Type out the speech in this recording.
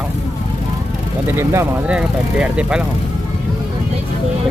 Madilim na mga dre, 5:30 pa lang.